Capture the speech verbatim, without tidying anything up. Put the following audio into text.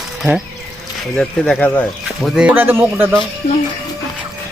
হ্যাঁ। ওই যাতে দেখা যায়, ওদের ওটাতে মুখটা দাও।